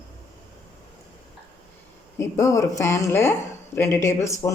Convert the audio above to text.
இப்போ ஒரு பேனில் 2 டேபிள் ஸ்பூன்.